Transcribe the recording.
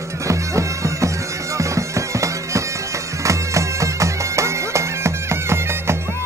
(no speech)